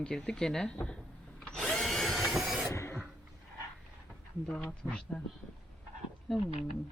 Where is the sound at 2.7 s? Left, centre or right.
Left.